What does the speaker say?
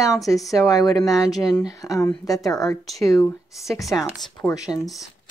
Ounces, so I would imagine that there are 2 6-ounce portions.